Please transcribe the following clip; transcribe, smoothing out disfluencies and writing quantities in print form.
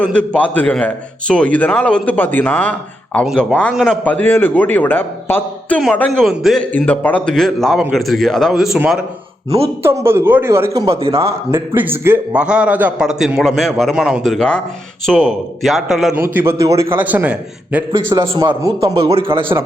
வந்து பார்த்துருக்காங்க. ஸோ இதனால் வந்து பார்த்தீங்கன்னா அவங்க வாங்கின 17 கோடியை விட 10 மடங்கு வந்து இந்த படத்துக்கு லாபம் கிடைச்சிருக்கு. அதாவது சுமார் 150 கோடி வரைக்கும் பார்த்தீங்கன்னா நெட்ஃப்ளிக்ஸுக்கு மகாராஜா படத்தின் மூலமே வருமானம் வந்திருக்கான். ஸோ தியேட்டரில் 110 கோடி கலெக்ஷனு, நெட்ஃப்ளிக்ஸில் சுமார் 150 கோடி கலெக்ஷன்.